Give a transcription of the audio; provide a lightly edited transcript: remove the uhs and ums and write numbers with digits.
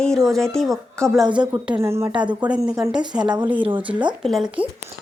ఈ రోజైతే ఈ ఒక్క బ్లౌజే కుట్టాను అనమాట. అది కూడా ఎందుకంటే సెలవులు ఈ రోజుల్లో పిల్లలకి.